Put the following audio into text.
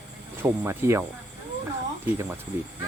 ชมมาเที่ยว นะครับที่จังหวัดสุรินทร์